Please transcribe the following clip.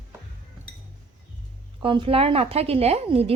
Cornflour নাথাকিলে নিদিব।